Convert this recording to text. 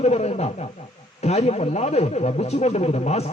എന്ന് പറയുന്ന കാര്യം വല്ലാതെ വർദ്ധിച്ചുകൊണ്ടിരിക്കുന്നു. മാസ്.